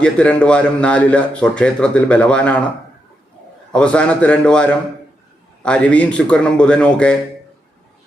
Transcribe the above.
ആദ്യത്തെ 2 വാരം 4-ല് സ്വക്ഷേത്രത്തിൽ ബലവാനാണ്. അവസാനത്തെ 2 വാരം ആ രവിയും ശുക്രനും ബുധനും ഒക്കെ.